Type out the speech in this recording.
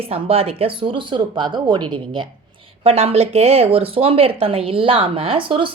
சம்பாதிக்க சுறுசுறுப்பாக ஓடிடுவீங்க. இப்போ நம்மளுக்கு ஒரு சோம்பேறித்தனம் இல்லாமல்.